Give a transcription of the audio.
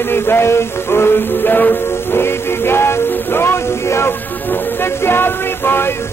In his eyes full shout, he began to shout. The gallery boys.